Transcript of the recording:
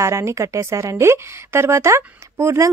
దారాన్ని కట్టేశారండి. తర్వాత పూర్ణం.